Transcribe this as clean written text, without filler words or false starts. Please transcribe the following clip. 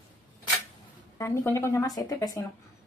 தண்ணி கொஞ்சம் கொஞ்சமாக சேர்த்து பிசையணும்.